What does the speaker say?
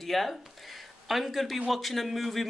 Video. I'm going to be watching a movie.